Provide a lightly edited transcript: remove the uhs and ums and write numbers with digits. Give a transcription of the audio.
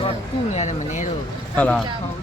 ကုနေရတယ်မနေတော့ ဟုတ်လား။